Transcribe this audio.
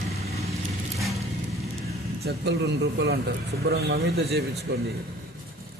చెక్కలు 2 రూపాయలు అంట. శుభ్రంగా మమ్మీతో చేయించుకోండి.